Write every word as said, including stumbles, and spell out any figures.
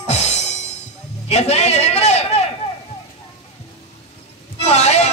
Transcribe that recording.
कैसे है गजेंद्र?